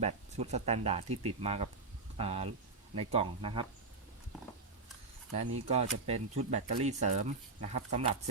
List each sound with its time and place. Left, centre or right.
0.0 s speech: centre
5.4 s speech: centre